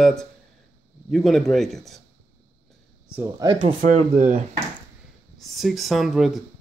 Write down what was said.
That, you're gonna break it. So I prefer the 600.